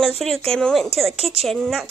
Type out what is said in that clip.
The video game and went into the kitchen, and that's